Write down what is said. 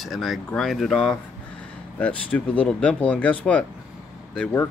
And I grinded off that stupid little dimple, and guess what? They work.